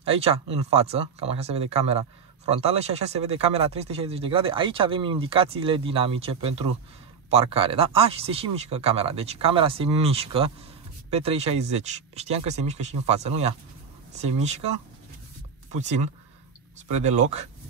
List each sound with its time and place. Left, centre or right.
0.0 s speech: centre
15.7 s speech: right
17.0 s speech: right